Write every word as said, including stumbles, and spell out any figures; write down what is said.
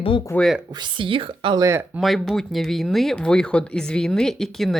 Букви всіх, але майбутнє війни, выход із війни і кінець.